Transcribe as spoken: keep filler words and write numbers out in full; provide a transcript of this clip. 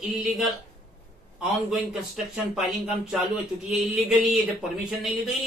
Illegal ongoing construction, piling काम चालू है, क्योंकि ये इलीगली है, जब परमिशन नहीं ली तो।